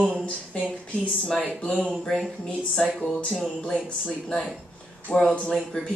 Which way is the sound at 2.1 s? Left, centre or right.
Centre.